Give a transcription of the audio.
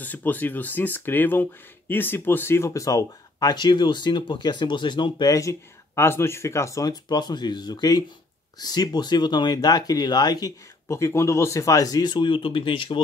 Se possível, se inscrevam e, se possível, pessoal, ative o sino, porque assim vocês não perdem as notificações dos próximos vídeos, ok? Se possível também dá aquele like, porque quando você faz isso, o YouTube entende que